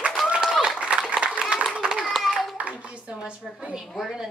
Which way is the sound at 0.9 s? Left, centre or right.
Right.